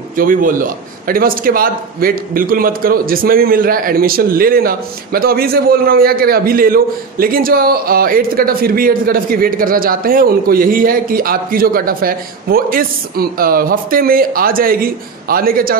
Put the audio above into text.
जो भी बोल लो आप। 31 के बाद वेट बिल्कुल मत करो, जिसमें भी मिल रहा है एडमिशन ले लेना। मैं तो अभी से बोल रहा हूँ यार कि अभी ले लो, लेकिन जो 8th cut off, फिर भी 8th cut off की वेट करना चाहते हैं उनको यही है कि आपकी जो कट ऑफ है वो इस हफ्ते में आ जाएगी, आने के चांस।